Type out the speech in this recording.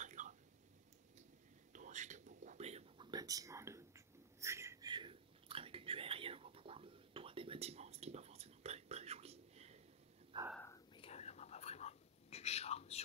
Très grave. Donc ensuite il y a beaucoup de bâtiments avec une vue aérienne, on voit beaucoup le toit des bâtiments, ce qui n'est pas forcément très très joli. Mais quand même la map a vraiment du charme.